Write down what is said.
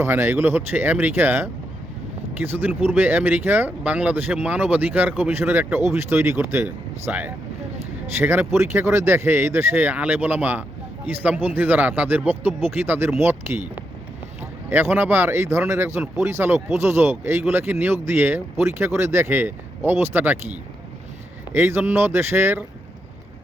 হয় না। এগুলো হচ্ছে আমেরিকা, কিছুদিন পূর্বে আমেরিকা বাংলাদেশে মানবাধিকার কমিশনের একটা অফিস তৈরি করতে চায়। সেখানে পরীক্ষা করে দেখে এই দেশে আলেম ওলামা, ইসলামপন্থী যারা, তাদের বক্তব্য কী, তাদের মত কী। এখন আবার এই ধরনের একজন পরিচালক, প্রযোজক এইগুলাকে নিয়োগ দিয়ে পরীক্ষা করে দেখে অবস্থাটা কি। এই জন্য দেশের।